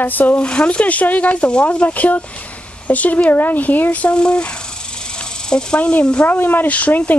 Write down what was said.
So I'm just gonna show you guys the wasp I killed. It should be around here somewhere. I find it, probably might have shrinked and